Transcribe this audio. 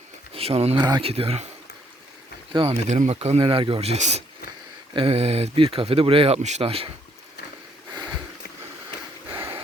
Şu an onu merak ediyorum. Devam edelim bakalım neler göreceğiz. Evet, bir kafede buraya yapmışlar.